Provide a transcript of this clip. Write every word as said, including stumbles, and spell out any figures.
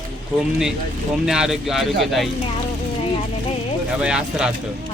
खोमने खोमने आरोग्य आरोग्यदायी. आरोग्य आलेलं आहे. ह्या बाई असं राहतं.